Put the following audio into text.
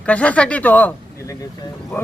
कशासाठी तो?